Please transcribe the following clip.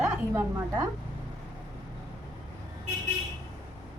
ఇవన్నమాట.